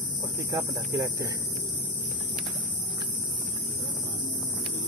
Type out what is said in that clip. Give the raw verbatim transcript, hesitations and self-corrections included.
Pos tiga pendaki ledeng.